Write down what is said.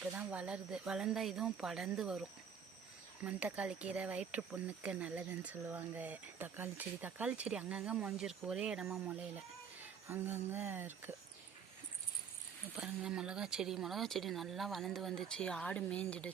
இப்போ தான் வளருது. வளர்ந்தா இதுவும் படர்ந்து வரும். மண்தக்காளி கீரை வயிற்று புண்ணுக்கு நல்லதுன்னு சொல்லுவாங்க. தக்காளி செடி அங்கங்கே முளைஞ்சிருக்கு. ஒரே இடமா முளையில, அங்கங்கே இருக்குது. பாருங்க, மிளகா செடி நல்லா வளர்ந்து வந்துச்சு. ஆடு மேய்ஞ்சிடுச்சு.